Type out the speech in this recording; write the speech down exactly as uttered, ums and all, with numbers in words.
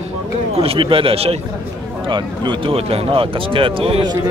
كلش ببلاش. اي آه البلوتوث لهنا، كاسكات.